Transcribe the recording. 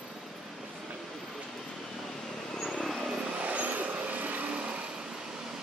(no speech)